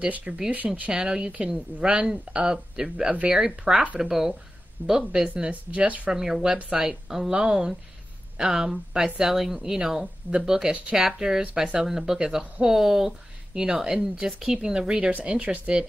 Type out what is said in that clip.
Distribution channel. You can run a very profitable book business just from your website alone, by selling, you know, the book as chapters, by selling the book as a whole, you know, and just keeping the readers interested.